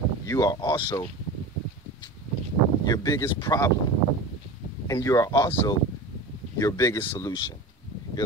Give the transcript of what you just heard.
You are also your biggest problem, and you are also your biggest solution. Your